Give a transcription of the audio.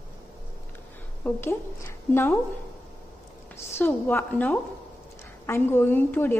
Okay, now I'm going to